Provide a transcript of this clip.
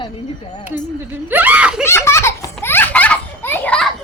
நின்னுட்டேன்.